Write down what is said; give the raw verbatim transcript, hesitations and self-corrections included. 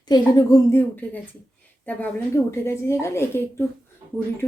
তো এই জন্য ঘুম দিয়ে উঠে গেছি। তা ভাবলাম কি উঠে গেছি যে গেলে একে একটু ঘুড়ি।